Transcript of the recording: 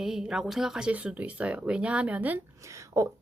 라고 생각하실 수도 있어요. 왜냐하면은